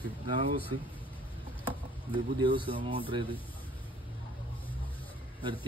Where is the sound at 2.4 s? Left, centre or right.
Right.